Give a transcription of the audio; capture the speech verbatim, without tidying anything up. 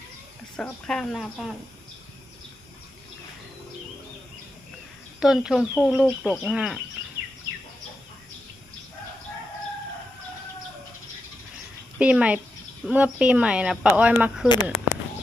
กระสอบข้าวหน้าบ้าน ต้นชมพู่ลูกดกมาก ปีใหม่เมื่อปีใหม่นะป้าอ้อยมาขึ้น